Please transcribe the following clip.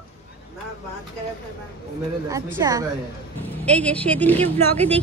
আচ্ছা, এই যে সেদিনকে ব্লগে।